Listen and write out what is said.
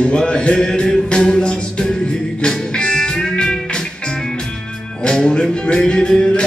I headed for Las Vegas, only made it.